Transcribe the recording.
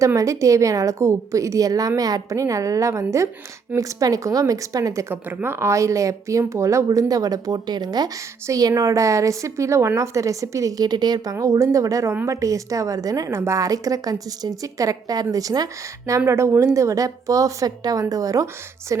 கொத்தமல்லி, தேவையான அளவுக்கு உப்பு, இது எல்லாமே ஆட் பண்ணி நல்லா வந்து மிக்ஸ் பண்ணிக்கோங்க. மிக்ஸ் பண்ணதுக்கப்புறமா ஆயிலில் எப்பயும் போல் உளுந்த வடை போட்டு எடுங்க. ஸோ என்னோடய ரெசிப்பியில் one of the recipe இதை கேட்டுகிட்டே இருப்பாங்க, உளுந்த வடை ரொம்ப டேஸ்ட்டாக வருதுன்னு. நம்ம அரைக்கிற கன்சிஸ்டன்சி கரெக்டாக இருந்துச்சுன்னா நம்மளோட உளுந்து வடை பர்ஃபெக்டாக வந்து வரும். ஸோ.